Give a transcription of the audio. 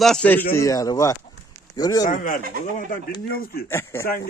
Seçtin yani bak. Görüyor musun? Sen verdin. O zaman ben bilmiyorum ki. Sen.